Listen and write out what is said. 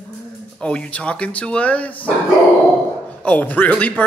Oh, you talking to us? Oh, really,